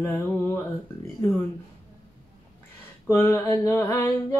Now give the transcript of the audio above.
له عابدون. قل أتحاجوننا.